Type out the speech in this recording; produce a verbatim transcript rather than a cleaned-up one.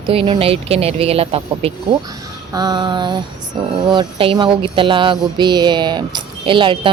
ಇನ್ನು ನೈಟ್ಗೆ ನೆರವಿಗೆಲ್ಲ ತಗೋಬೇಕು. So time ಆಗೋಗಿತ್ತಲ್ಲ, ಗುಬ್ಬಿ ಎಲ್ಲ ಅಳ್ತಾ.